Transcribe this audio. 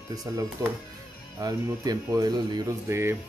Es el autor al mismo tiempo de los libros de